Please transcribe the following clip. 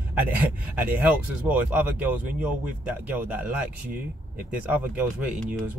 And it helps as well. If other girls, when you're with that girl that likes you, if there's other girls rating you as